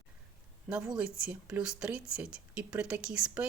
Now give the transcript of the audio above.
На вулиці плюс 30, і при такій спеці.